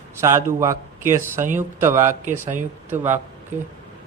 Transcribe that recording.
સાદું વાક્ય, સંયુક્ત વાક્ય, સંયુક્ત વાક્ય.